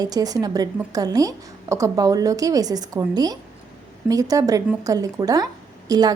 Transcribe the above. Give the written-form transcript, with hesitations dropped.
చేసిన బ్రెడ్ ముక్కల్ని ఒక బౌల్లోకి వేసేసుకోండి. మిగతా బ్రెడ్ ముక్కల్ని కూడా ఇలా.